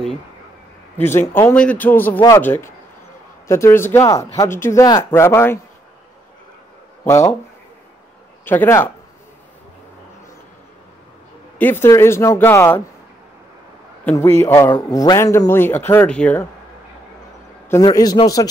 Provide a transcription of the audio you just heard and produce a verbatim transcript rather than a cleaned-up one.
Using only the tools of logic, that there is a God. How'd you do that, Rabbi? Well, check it out. If there is no God, and we are randomly occurred here, then there is no such